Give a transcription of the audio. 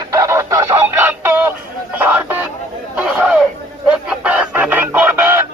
ব্যবস্থা সংক্রান্ত সার্বিক বিষয়ে একটি প্রেস ব্রিফিং করবেন।